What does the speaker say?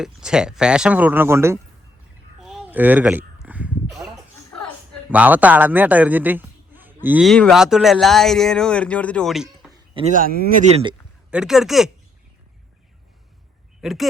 ഛേ, ഫാഷൻ ഫ്രൂട്ടിനെ കൊണ്ട് ഏറുകളി. ബാവ തളർന്ന് കേട്ടോ എറിഞ്ഞിട്ട്. ഈ ഭാഗത്തുള്ള എല്ലാ ഏരിയയിലും എറിഞ്ഞു കൊടുത്തിട്ട് ഓടി. ഇനി ഇത് അങ്ങ് തീരുണ്ട്. എടുക്ക് എടുക്ക് എടുക്ക്.